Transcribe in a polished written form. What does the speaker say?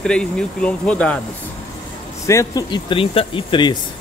3 mil quilômetros rodados. 133.